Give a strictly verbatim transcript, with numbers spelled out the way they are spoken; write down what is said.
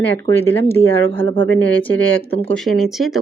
Add করে দিলাম, দিয়ে আরও ভালোভাবে নেড়ে চেড়ে একদম কষিয়ে নিচ্ছি। তো।